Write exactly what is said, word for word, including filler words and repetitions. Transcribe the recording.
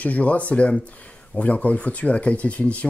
Chez Jura, c'est la... on vient encore une fois dessus à la qualité de finition.